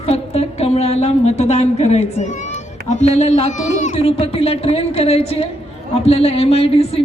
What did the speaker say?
फक्त कमळाला मतदान करायचं. आपल्याला लातूरहून तिरुपतीला ट्रेन करायची आहे. आपल्याला MIDC.